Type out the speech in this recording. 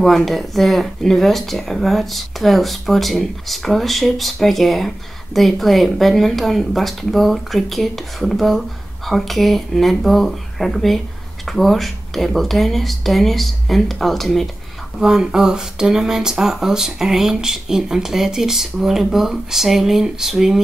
Wonder. The university awards 12 sporting scholarships per year. They play badminton, basketball, cricket, football, hockey, netball, rugby, squash, table tennis, tennis, and ultimate. One-off tournaments are also arranged in athletics, volleyball, sailing, swimming.